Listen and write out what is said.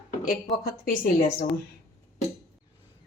એક વખત પીસી લેશું.